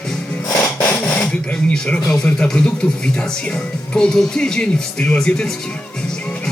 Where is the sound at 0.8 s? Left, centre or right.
Centre.